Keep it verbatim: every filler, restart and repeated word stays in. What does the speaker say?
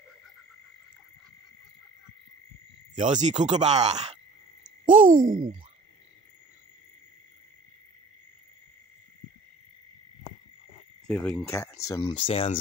The Aussie kookaburra. Woo! See if we can catch some sounds.